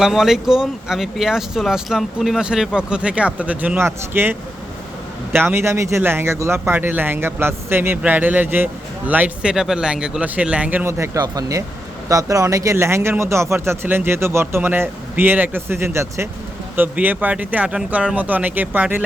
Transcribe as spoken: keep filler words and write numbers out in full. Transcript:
আসসালামু আলাইকুম, আমি পিয়াস চলে আসলাম পূর্ণিমা শাড়ির পক্ষ থেকে আপনাদের জন্য আজকে দামি দামি যে লেহেঙ্গাগুলো, party lehenga plus semi ব্রাইডালের যে লাইট সেট আপের লেহেঙ্গাগুলো, সেই লেহেঙ্গার মধ্যে একটা অফার নিয়ে। তো আপনারা অনেকে লেহেঙ্গার মধ্যে অফার চাচ্ছিলেন, যেহেতু বর্তমানে বিয়ের একটা সিজন যাচ্ছে, তো বিয়ে পার্টিতে অ্যাটেন্ড করার মতো অনেকে পার্টি।